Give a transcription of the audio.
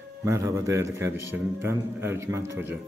Merhaba değerli kardeşlerim, ben Ercüment Hoca.